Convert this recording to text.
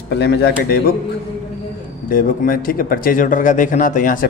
पहले में जाके डे बुक में, ठीक है, परचेज ऑर्डर का देखना तो यहाँ से।